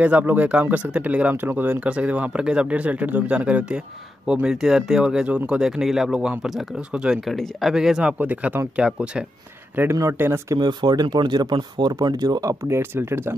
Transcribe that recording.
Guys आप लोग एक काम कर सकते हैं, टेलीग्राम चैनल को ज्वाइन कर सकते हैं, वहाँ पर गाइस अपडेट से रिलेटेड जो भी जानकारी होती है वो मिलती रहती है और गाइस उनको देखने के लिए आप लोग वहाँ पर जाकर उसको ज्वाइन कर लीजिए। अभी गाइस मैं आपको दिखाता हूँ क्या कुछ है Redmi Note 10s के में 14.0.4.0 अपडेट से रिलेटेड जानकारी।